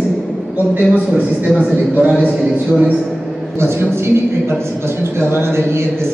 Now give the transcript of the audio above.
Con temas sobre sistemas electorales y elecciones, educación cívica y participación ciudadana del IETC.